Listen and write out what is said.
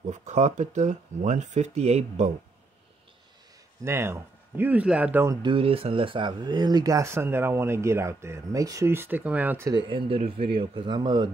with Carpenter 158 bolt. Now, usually I don't do this unless I really got something that I want to get out there. Make sure you stick around to the end of the video because I'm going to